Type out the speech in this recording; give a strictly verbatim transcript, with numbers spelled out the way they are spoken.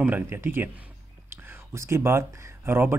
रख दिया, ठीक है। उसके बाद रॉबर्ट।